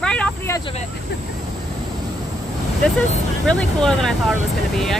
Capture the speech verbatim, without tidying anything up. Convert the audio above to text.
Right off the edge of it. This is really cooler than I thought it was gonna be. I